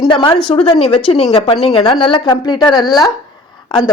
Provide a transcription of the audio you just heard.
இந்த மாதிரி சுடுதண்ணி வச்சு நீங்கள் பண்ணிங்கன்னா நல்லா கம்ப்ளீட்டாக நல்லா அந்த